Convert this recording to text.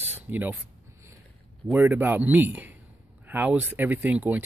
You know, worried about me. How is everything going